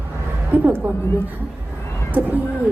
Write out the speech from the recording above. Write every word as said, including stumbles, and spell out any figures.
ได้โปรดก่อนเถอะเพคะเจ้าพี่